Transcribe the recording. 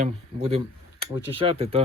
Будемо вичищати та.